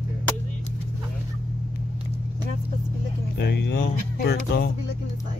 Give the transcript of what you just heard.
You're not supposed to be looking There you go, Bertha. Be looking inside.